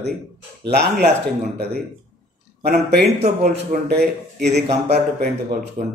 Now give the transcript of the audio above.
Long lasting ఉంటుంది. మనం పెయింట్తో పోల్చుకుంటే ఇది కంపేర్ టు పెయింట్తో పోల్చుకుంటే.